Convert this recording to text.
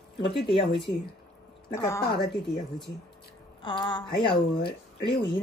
我弟弟要回去，那个大的弟弟要回去。还有六姨。